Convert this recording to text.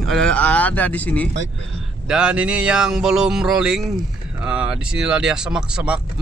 Ada di sini. Dan ini yang belum rolling. Di sinilah dia semak-semak.